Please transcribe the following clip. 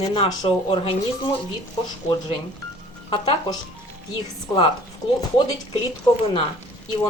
Нашого організму від пошкоджень. А також в їх склад входить клітковина, і вона.